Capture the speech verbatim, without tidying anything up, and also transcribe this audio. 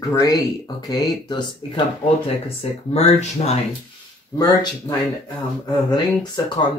Grey, oké? Dus ik heb altijd gezegd, merge mijn, merge mijn um, linkse.